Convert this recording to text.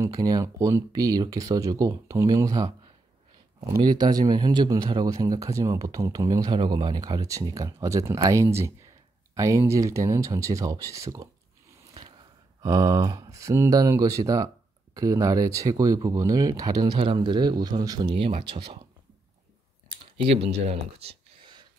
그냥 on B 이렇게 써주고 동명사, 엄밀히 따지면 현재 분사라고 생각하지만 보통 동명사라고 많이 가르치니까 어쨌든 ing, ing일 때는 전치사 없이 쓰고 쓴다는 것이다. 그 날의 최고의 부분을 다른 사람들의 우선순위에 맞춰서. 이게 문제라는 거지.